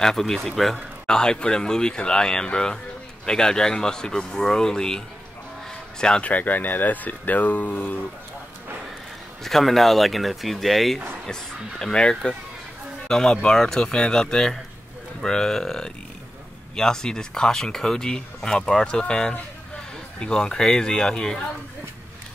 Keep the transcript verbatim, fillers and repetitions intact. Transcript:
Apple Music, bro. Y'all hype for the movie? Cause I am, bro. They got Dragon Ball Super Broly soundtrack right now. That's it, dope. It's coming out like in a few days. It's America. All my Boruto fans out there, bruh. Y'all see this Kashin Koji? All my Boruto fans, he going crazy out here.